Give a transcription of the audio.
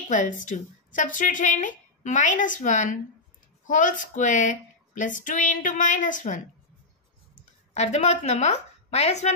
Equals to substitute చేయండి, -1 whole square plus 2 into -1. అర్థమవుతుందమ్మా? -1.